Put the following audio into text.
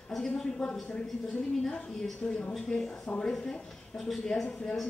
Así que en 2004 este requisito se elimina y esto, digamos que favorece las posibilidades de acceder al